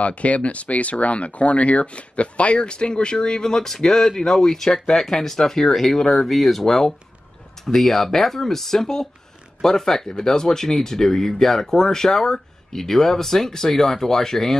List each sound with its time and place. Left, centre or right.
0.0 s speech: left; by 14.6 s centre